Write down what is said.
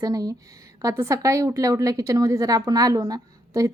नाही आहे का तर सकाळी उठल्या उठल्या किचनमध्ये जर आपण आलो ना तर.